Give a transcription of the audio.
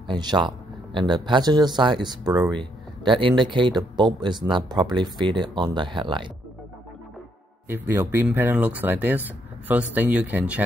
and sharp, and the passenger side is blurry. That indicates the bulb is not properly fitted on the headlight. If your beam pattern looks like this, first thing you can check